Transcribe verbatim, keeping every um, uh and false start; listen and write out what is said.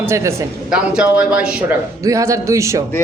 চাইতেছেন? দাম চাওয়া ভাই বাইশশো টাকা। দুই হাজার দুইশো।